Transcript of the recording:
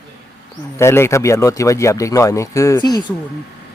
แต่เลขทะเบียนรถที่ว่าเหยียบเด็กน้อยนี่คือ 40